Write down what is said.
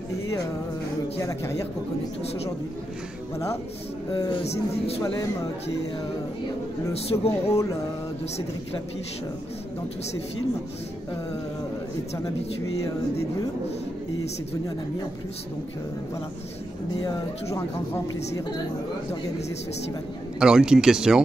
Et qui a la carrière qu'on connaît tous aujourd'hui. Voilà. Zinedine Soualem, qui est le second rôle de Cédric Klapisch dans tous ses films, est un habitué des lieux et c'est devenu un ami en plus. Donc voilà. Mais toujours un grand, grand plaisir d'organiser ce festival. Alors, ultime question.